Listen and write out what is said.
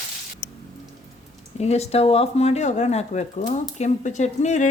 ಈಗ stove off ಮಾಡಿ ಒಗ್ಗರಣೆ ಹಾಕಬೇಕು. ಕೆಂಪು ಚಟ್ನಿ.